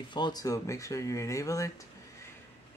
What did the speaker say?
Default, so make sure you enable it.